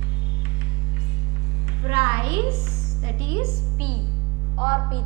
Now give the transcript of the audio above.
Price, that is P or P.